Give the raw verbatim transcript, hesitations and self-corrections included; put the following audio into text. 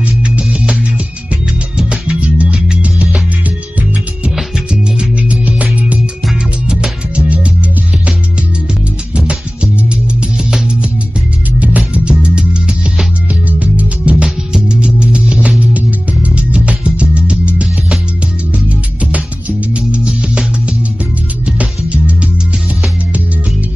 (no speech)